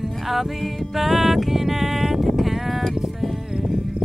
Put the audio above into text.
I'll be bucking at the county fair.